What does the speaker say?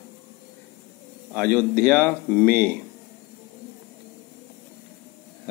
अयोध्या में।